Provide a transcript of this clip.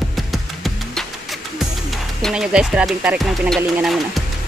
Tingnan nyo guys, grabing tarik ng pinanggalingan namin. Oh.